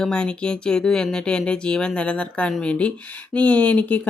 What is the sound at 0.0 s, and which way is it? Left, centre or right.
Speech, centre.